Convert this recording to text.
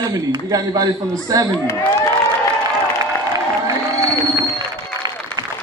70s. You got anybody from the 70s?